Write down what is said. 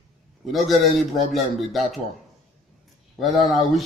We no get any problem with that one. Whether na which.